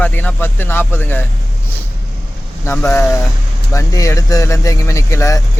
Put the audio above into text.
பார்த்தீங்கன்னா 10:40ங்க. நம்ம வண்டி எடுத்ததுலேருந்து எங்கேயுமே நிற்கல.